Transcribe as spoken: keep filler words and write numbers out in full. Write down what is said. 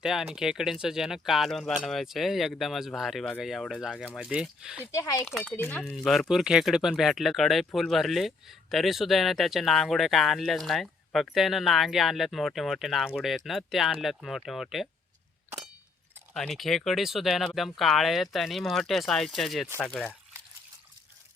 ते आणि खेकडींचं जे ना कालवण बनवायचे, एकदमच भारी बघा एवढ्या जागेमध्ये. तिथे हाय खेकडी ना. हम्म, भरपूर खेकडे पण भेटले. कढई फुल भरली तरी सुद्धा आहे ना त्याचे नांगोडे काय आणलेच नाही. फक्त आहे ना नांगे आणल्यात, मोठे मोठे नांगोडे आहेत ना ते आणल्यात मोठे मोठे. आणि खेकडी सुद्धा आहे ना एकदम काळे आहेत आणि मोठ्या साईजच्याच आहेत सगळ्या.